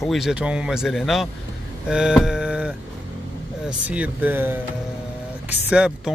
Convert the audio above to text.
حويجاتهم مازال هنا. السيد كساب.